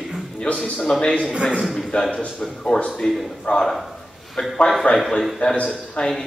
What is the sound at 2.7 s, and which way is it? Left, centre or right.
Speech, left.